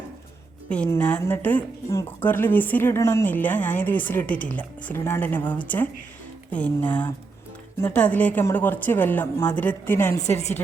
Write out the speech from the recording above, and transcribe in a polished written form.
പിന്നെ എന്നിട്ട് കുക്കറിൽ വിസിലിടണമെന്നില്ല, ഞാനിത് വിസിലിട്ടിട്ടില്ല, വിസിലിടാണ്ട് തന്നെ വേവിച്ച്. പിന്നെ എന്നിട്ട് അതിലേക്ക് നമ്മൾ കുറച്ച് വെള്ളം മധുരത്തിനനുസരിച്ചിട്ട്.